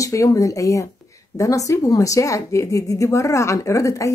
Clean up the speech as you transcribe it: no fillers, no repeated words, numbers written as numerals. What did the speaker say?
في يوم من الأيام. ده نصيب ومشاعر، دي بره عن اراده اي.